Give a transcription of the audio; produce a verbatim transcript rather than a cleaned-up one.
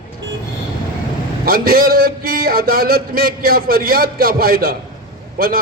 अंधेरों की अदालत में क्या फरियाद का फायदा? पण.